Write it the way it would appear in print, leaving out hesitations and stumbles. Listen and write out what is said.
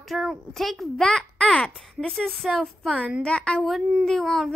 Take that. This is so fun that I wouldn't do all.